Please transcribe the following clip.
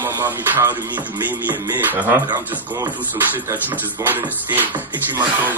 My mommy proud of me, you made me a man. But I'm just going through some shit that you just won't understand. They treat my song.